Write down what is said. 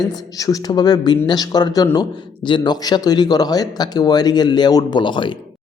সুষ্ঠুভাবে বিন্যাস করার জন্য যে নকশা তৈরি করা হয় তাকে ওয়্যারিংয়ের লেআউট বলা হয়।